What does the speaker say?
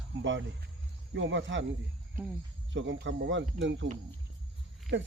บาดนี้โยมมาท่านสิ ส่วนคำๆ ประมาณ 1 ทุ่ม จัก